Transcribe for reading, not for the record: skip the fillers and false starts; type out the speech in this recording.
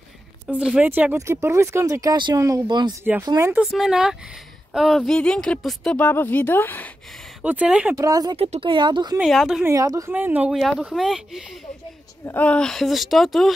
Здравейте, ягодки! Първо искам да ви кажа, че имам много бонус видеа. В момента сме на Видин, крепостта Баба Вида. Оцелехме празника, тук ядохме, ядохме, ядохме, много ядохме. Защото